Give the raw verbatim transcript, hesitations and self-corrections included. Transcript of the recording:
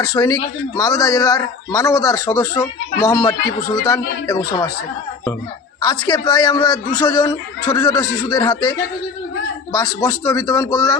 সৈনিক, মালদা জেলার মানবতার সদস্য মোহাম্মদ টিপু সুলতান এবং সমাজসেবী। আজকে প্রায় আমরা দুশো জন ছোট ছোট শিশুদের হাতে বাস বস্ত্র বিতরণ করলাম।